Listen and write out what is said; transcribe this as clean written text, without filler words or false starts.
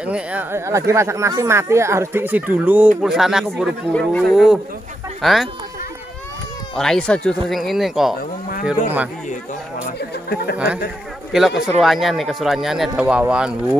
Lagi masak nasi mati harus diisi dulu pulsanya, aku buru-buru. Hah? Ora iso justru sing ini kok di rumah. Hah? Kilo keseruannya nih ada Wawan.